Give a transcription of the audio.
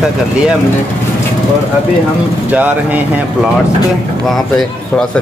कर लिया हमने और अभी हम जा रहे हैं प्लॉट्स पे, वहाँ पे थोड़ा सा।